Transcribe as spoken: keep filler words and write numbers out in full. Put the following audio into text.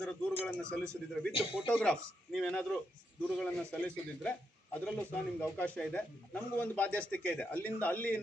ದೂರುಗಳನ್ನು ಸಲ್ಲಿಸೋದಿದ್ರೆ, with photographs ನೀವೇನಾದರೂ ದೂರುಗಳನ್ನು ಸಲ್ಲಿಸೋದಿದ್ರೆ ಅದರಲ್ಲೂ ಸಹ ನಿಮ್ಗೆ ಅವಕಾಶ ಇದೆ. ನಮಗೂ ಒಂದು ಬಾಧ್ಯಸ್ಥಿಕೆ ಇದೆ ಅಲ್ಲಿಂದ ಅಲ್ಲಿ.